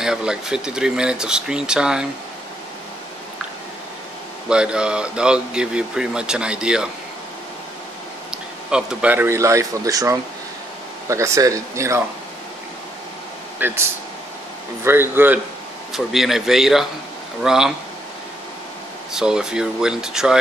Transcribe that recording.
I have like 53 minutes of screen time, but that'll give you pretty much an idea of the battery life on this ROM. Like I said, you know, it's very good for being a beta ROM. So if you're willing to try